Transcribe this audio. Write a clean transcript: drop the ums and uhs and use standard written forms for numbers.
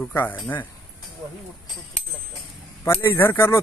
रुका है ना, वही पहले इधर कर लो।